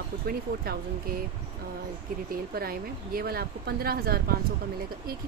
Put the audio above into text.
आपको 24,000 की रिटेल पर आए हुए। ये वाला आपको 15,500 का मिलेगा। एक ही।